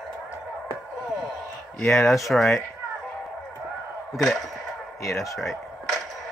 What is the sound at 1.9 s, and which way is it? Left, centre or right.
Speech, centre.